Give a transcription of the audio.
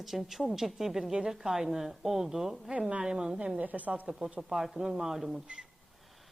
İçin çok ciddi bir gelir kaynağı olduğu hem Meryem Hanım'ın hem de Efes Altkapı Otoparkı'nın malumudur.